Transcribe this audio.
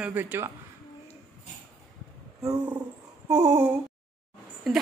Biết chưa?